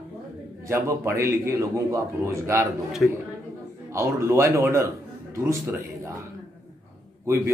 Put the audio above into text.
जब पढ़े लिखे लोगों को आप रोजगार दोगे और law and order दुरुस्त रहेगा, कोई।